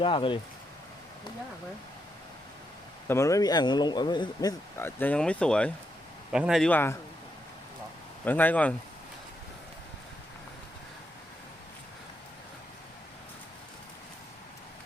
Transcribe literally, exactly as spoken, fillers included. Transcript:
ยากเลยดิ ไม่ยากนะ แต่มันไม่มีแอ่งลงไม่ไม่อาจจะยังไม่สวย ไปข้างในดีกว่า ไปข้างในก่อน